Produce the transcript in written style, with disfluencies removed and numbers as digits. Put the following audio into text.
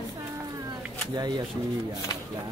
Ya ahí así, ya.